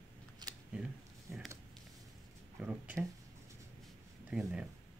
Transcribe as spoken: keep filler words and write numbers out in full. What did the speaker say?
일, 일 이렇게 되겠네요.